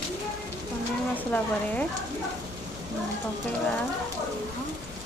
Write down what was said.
ପନିର ମସଲା ପରେ ପକାଇବା।